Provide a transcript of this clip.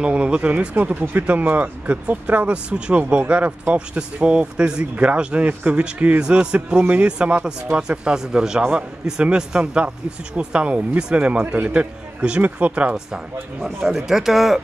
Много навътре, но искам да те попитам какво трябва да се случи в България, в това общество, в тези граждани в кавички, за да се промени самата ситуация в тази държава и самия стандарт и всичко останало, мислене, менталитет. Кажи ми какво трябва да стане. Менталитета.